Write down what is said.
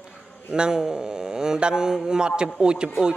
នឹងមិនដឹងមាត់ចំអួចចំអួច។